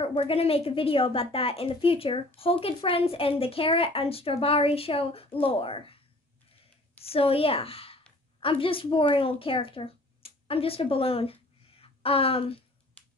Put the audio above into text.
We're gonna make a video about that in the future. Hulk and Friends and the Carrot and Strawberry Show lore. So yeah, I'm just a boring old character. I'm just a balloon.